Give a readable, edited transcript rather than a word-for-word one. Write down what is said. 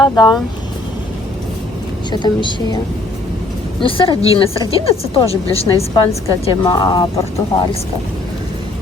Да. Що там ще є? Ну, сардіни. Сардіни — це теж більш не іспанська тема, а португальська.